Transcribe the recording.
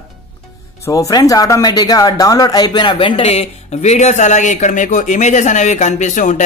So friends, ఆటోమేటిక్గా download అయిపోయిన వెంటనే వీడియోస్ అలాగే ఇక్కడ మీకు ఇమేజెస్ అనేవి కనిపిస్తూ ఉంటాయి.